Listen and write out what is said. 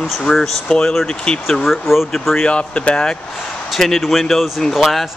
Rear spoiler to keep the road debris off the back, tinted windows and glass.